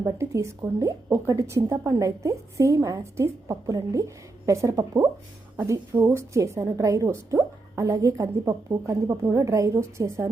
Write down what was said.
బట్టి తీసుకోండి. ఒకటి చింతపండు అయితే సేమ్ యాస్టీస్ పప్పులండి, పెసరపప్పు అది రోస్ట్ చేశాను, డ్రై రోస్ట్. అలాగే కందిపప్పు కూడా డ్రై రోస్ట్ చేశాను.